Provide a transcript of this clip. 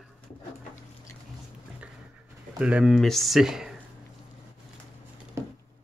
Let me see.